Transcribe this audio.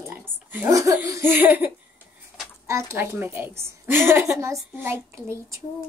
Sometimes. Okay. I can make eggs. Who is most likely to?